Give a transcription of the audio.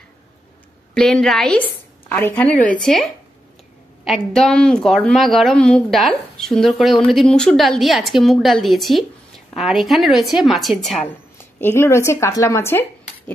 Plain rice, আর এখানে রয়েছে একদম গরমা গরম মুগ ডাল, সুন্দর করে অন্যদিন মুসুর ডাল দিয়ে আজকে মুগ ডাল দিয়েছি। আর এখানে রয়েছে মাছের ঝাল, এগুলো রয়েছে কাতলা মাছের।